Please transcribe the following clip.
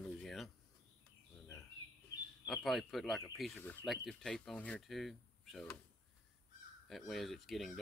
Louisiana. And I'll probably put like a piece of reflective tape on here too, so that way as it's getting